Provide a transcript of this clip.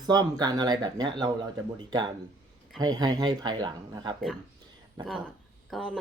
ซ่อมการอะไรแบบเนี้ยเราจะบริการ ให้ภายหลังนะครับผม นะครับ ก็มา